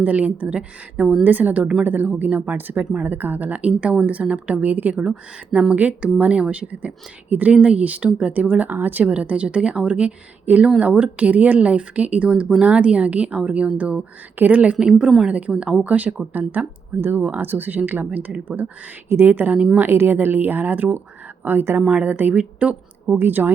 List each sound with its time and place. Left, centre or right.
0.0 s a woman's voice: right
2.8 s a woman's voice: right
3.1 s a woman's voice: right
7.5 s a woman's voice: right
9.0 s a woman's voice: right
10.4 s a woman's voice: right
14.3 s speech: right
14.8 s a woman's voice: centre
15.3 s a woman's voice: right
19.0 s speech: right
21.8 s a woman's voice: right
22.0 s speech: right
22.4 s a woman's voice: right
23.1 s speech: right